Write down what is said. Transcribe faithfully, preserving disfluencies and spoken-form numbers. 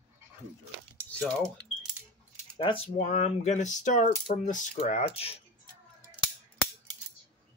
Kruger. So that's why I'm gonna start from the scratch.